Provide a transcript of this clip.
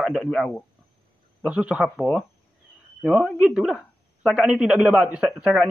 Tak dok duit awok. Doh susoh apo? Yo, gitulah. Setakat ni tidok gilo babi, setakat ni.